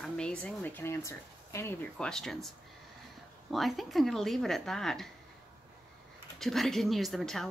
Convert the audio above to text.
Amazing. They can answer any of your questions. Well, I think I'm going to leave it at that. Too bad I didn't use the